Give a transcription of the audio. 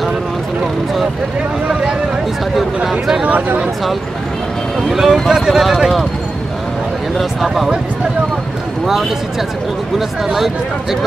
आमरण अनसनमा हुनुहुन्छ। ती साथीहरूको नाम चाहिँ राजन लम्साल, मिलन बास्तोला र हेमराज थापा हो। उहाँहरूले शिक्षा क्षेत्रको गुणस्तरलाई एकदम।